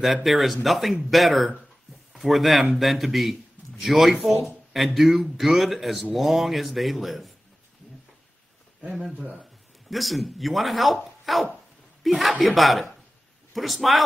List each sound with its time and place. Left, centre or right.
0.0 s a man's voice: centre
9.1 s speech: right
9.4 s a man's voice: centre